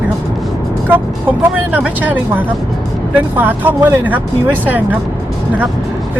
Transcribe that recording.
นะครับ ก็ผมก็ไม่แนะนำให้แช่เลนขวาครับเลนขวาท่องไว้เลยนะครับ มีไว้แซงครับนะครับ